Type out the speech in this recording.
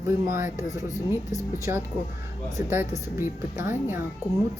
Ви маєте зрозуміти спочатку, задайте собі питання, кому.